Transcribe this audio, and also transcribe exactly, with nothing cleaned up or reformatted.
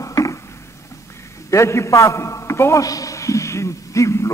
Έχει πάθει τόση τύφλωση.